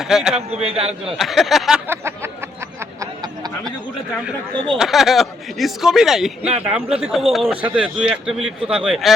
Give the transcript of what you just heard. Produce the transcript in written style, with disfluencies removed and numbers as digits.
কি দাম কমে? এই যে আরেকজন আছে। আমি যে গোটা দামটা কমো। স্কোপই নাই। না, দামটাতে কমো, ওর সাথে দুই একটা মিনিট কথা কয়।